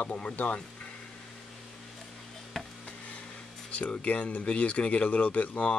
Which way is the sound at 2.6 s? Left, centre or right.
Centre.